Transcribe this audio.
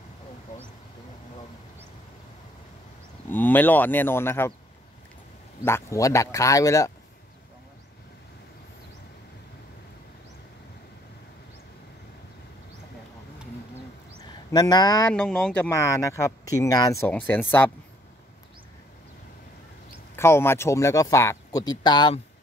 ไม่รอดแน่นอนนะครับ ดักหัวดักท้ายไว้แล้ว นานๆน้องๆจะมานะครับ ทีมงาน200,000ซับ เข้ามาชมแล้วก็ฝากกดติดตาม